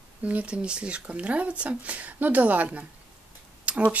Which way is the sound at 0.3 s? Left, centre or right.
Centre.